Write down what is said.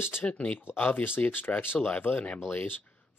This technique will obviously extract saliva and amylase.